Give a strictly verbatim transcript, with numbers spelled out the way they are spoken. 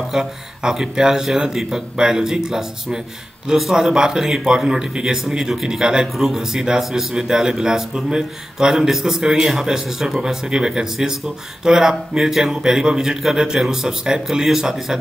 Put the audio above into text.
आपका आपके प्यारे चैनल दीपक बायोलॉजी क्लासेस में। तो दोस्तों आज हम बात करेंगे इंपॉर्टेंट नोटिफिकेशन की जो कि निकाला है गुरु घासीदास विश्वविद्यालय बिलासपुर में। तो आज हम डिस्कस करेंगे यहाँ पे असिस्टेंट प्रोफेसर की वैकेंसीज को। तो अगर आप मेरे चैनल को पहली बार विजिट कर रहे हो, चैनल को सब्सक्राइब कर लीजिए, साथ ही साथ।